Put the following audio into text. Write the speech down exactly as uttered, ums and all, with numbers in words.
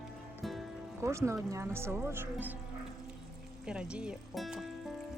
Кожного дня насолоджуюсь і радіє око.